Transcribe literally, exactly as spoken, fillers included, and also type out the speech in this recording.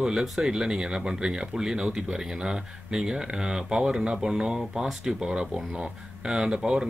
Left சைடில் நீங்கள் என்ன பண்ணுறீங்க, புள்ளியை நவுத்திட்டு வரீங்கன்னா நீங்கள் பவர் என்ன பண்ணணும், பாசிட்டிவ் பவராக போடணும். அந்த பவர்.